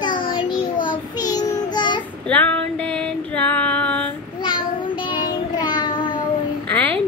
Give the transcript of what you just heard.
Turn your fingers round and round, round and round. And